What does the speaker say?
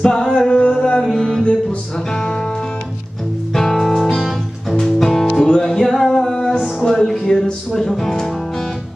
Espalda de posar. Tú dañabas cualquier suelo.